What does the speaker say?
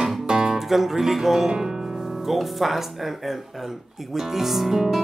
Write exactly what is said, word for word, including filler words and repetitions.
You can really go, go fast and, and, and with easy.